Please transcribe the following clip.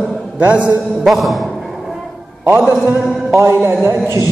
Bəzi, baxın, adətən ailədə kişi